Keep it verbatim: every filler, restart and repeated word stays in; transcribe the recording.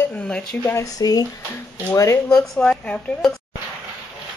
And let you guys see what it looks like after that.